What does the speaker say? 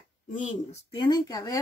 Niños, tienen que haber.